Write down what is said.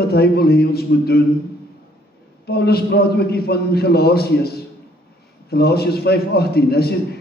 Wat hy wil hê ons moet doen. Paulus praat ook hier van Galasiërs. Galasiërs 5:18. Hy sê